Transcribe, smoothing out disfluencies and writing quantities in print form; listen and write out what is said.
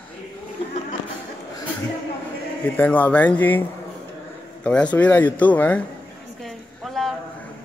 Aquí tengo a Benji. Te voy a subir a YouTube, ¿eh? Okay. Hola.